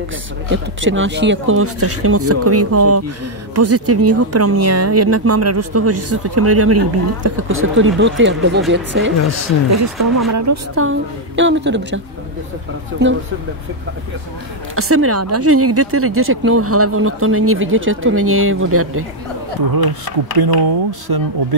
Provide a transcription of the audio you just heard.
Mě to přináší jako strašně moc takového pozitivního pro mě. Jednak mám radost toho, že se to těm lidem líbí, tak jako se to líbilo ty Jardovo věci. Jasně. Takže z toho mám radost a dělá mi to dobře. No. A jsem ráda, že někdy ty lidi řeknou, hele, ono to není vidět, že to není od Jardy. Tuhle skupinu jsem objevil.